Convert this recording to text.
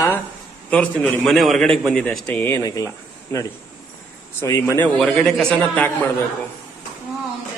ತೋರಿಸ್ತೀನಿ ನೋಡಿ, ಮನೆ ಹೊರಗಡೆಗೆ ಬಂದಿದೆ ಅಷ್ಟೇ, ಏನಾಗಿಲ್ಲ ನೋಡಿ. ಸೊ ಈ ಮನೆ ಹೊರಗಡೆ ಕಸನ ಪ್ಯಾಕ್ ಮಾಡಬೇಕು.